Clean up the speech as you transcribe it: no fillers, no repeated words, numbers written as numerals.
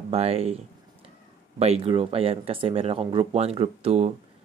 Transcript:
By group. Ayan, kasi meron akong group 1, group 2.